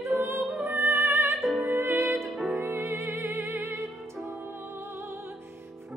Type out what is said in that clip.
The black midwinter.